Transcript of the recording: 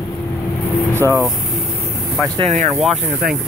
So by standing here and washing the thing